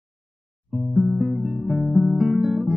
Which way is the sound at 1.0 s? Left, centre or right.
Centre.